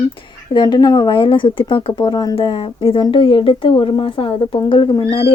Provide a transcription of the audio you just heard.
இது வந்துட்டு நம்ம வயலை சுற்றி பார்க்க போகிறோம். அந்த இது வந்துட்டு எடுத்து ஒரு மாதம் ஆகுது. பொங்கலுக்கு முன்னாடி.